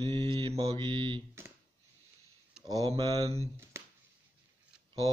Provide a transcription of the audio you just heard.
Nee, Maggie. Amen.